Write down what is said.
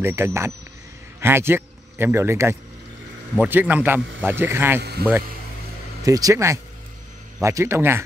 Lên kênh bán. Hai chiếc em đều lên kênh, một chiếc 500 và chiếc 210. Thì chiếc này và chiếc trong nhà.